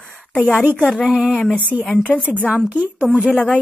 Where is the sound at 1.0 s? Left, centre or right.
Centre.